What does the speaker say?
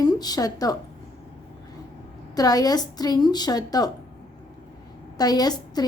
शत, त्रयस्त्रिंशत,